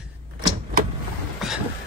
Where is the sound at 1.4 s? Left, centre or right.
Centre.